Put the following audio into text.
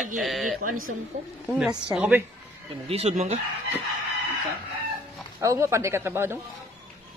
Gi kuan sungko. Nas siya. Ako be. Lisod man ka. Aw mo pa di ka trabaho dong.